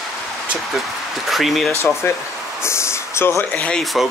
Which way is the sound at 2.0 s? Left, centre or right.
Left.